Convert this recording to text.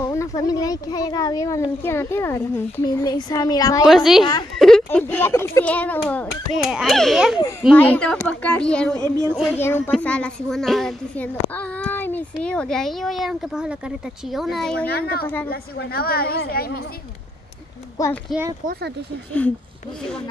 Una familia ahí que se llegaba viva de mi tía nativa, ¿verdad? Melissa, mira. Pues sí. El día que hicieron, que ayer, vaya, oyeron pasar la ciguanaba diciendo, ay, mis hijos. De ahí oyeron que pasó la carreta chillona, de ahí oyeron que pasaron. La ciguanaba dice, ay, mis hijos. Cualquier cosa dice así.